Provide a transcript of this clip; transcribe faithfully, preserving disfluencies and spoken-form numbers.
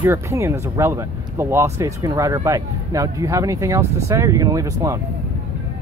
Your opinion is irrelevant. The law states we can ride our bike. Now, do you have anything else to say, or are you going to leave us alone?